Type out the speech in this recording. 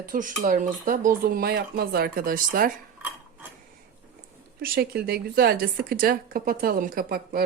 Turşularımızda bozulma yapmaz arkadaşlar. Bu şekilde güzelce sıkıca kapatalım kapakları.